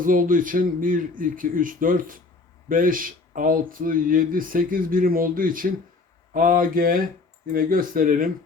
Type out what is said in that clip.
Olduğu için 1, 2, 3, 4, 5, 6, 7, 8 birim olduğu için AG yine gösterelim.